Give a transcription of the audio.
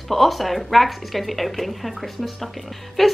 But also, Ragz is going to be opening her Christmas stocking. This